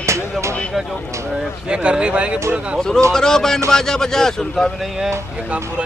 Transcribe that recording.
ये कर नहीं पाएंगे पूरा काम। शुरू करो बैंड बाजा बजा। सुनता भी नहीं है। ये काम पूरा।